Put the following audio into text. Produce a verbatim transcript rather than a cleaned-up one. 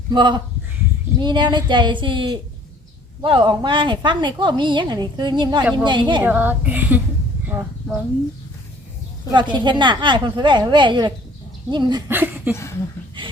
บ่ มีแนวในใจสิ เว่าออกมาให้ฟังในก็มีหยังอันนี้คือยิ้มน้อยยิ้มใหญ่แท้ ดอก บ่ บ่มี ว่าคิดเห็นหน้าอ้ายเพิ่นเพิ่นแว่เพิ่นแว่อยู่เลย ยิ้ม